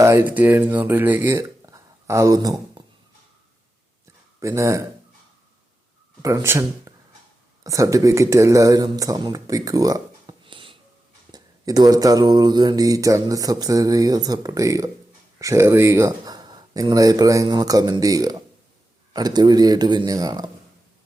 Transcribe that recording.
1700-ലേക്ക് ആകുന്നു. പിന്നെ pension certificate എല്ലാവരും സമർപ്പിക്കുക. ഇതുപോലത്തെ അറിവുകൾക്ക് വേണ്ടി ഈ ചാനൽ സബ്സ്ക്രൈബ് ചെയ്യുക, സപ്പോർട്ട് ചെയ്യുക, ഷെയർ ചെയ്യുക, നിങ്ങളുടെ അഭിപ്രായങ്ങൾ കമൻറ്റ് ചെയ്യുക. അടുത്ത വീഡിയോ ആയിട്ട് പിന്നെ കാണാം.